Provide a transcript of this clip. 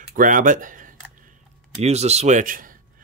Grab it, use the switch.